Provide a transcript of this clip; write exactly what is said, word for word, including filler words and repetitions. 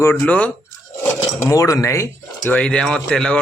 గుడ్లు మూడు ఉన్నాయి. ఇగో ఇదేమో తెల్ల.